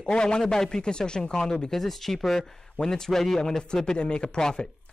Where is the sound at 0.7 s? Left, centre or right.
Centre.